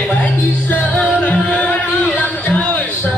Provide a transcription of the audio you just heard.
Phải đi sớm.